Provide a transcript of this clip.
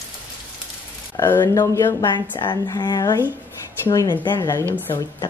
នំយើងបានឆ្អិនហើយឈ្ងុយមែនតើឥឡូវខ្ញុំស្រោចទឹក។